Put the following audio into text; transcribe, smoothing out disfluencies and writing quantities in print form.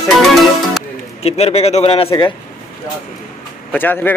Shake दे दीजिए। कितने रुपए का दो बनाना शेक है? 50 रुपये।